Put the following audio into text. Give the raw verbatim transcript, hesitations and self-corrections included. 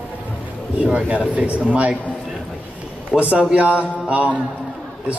Sure, I gotta fix the mic. What's up, y'all? Um, this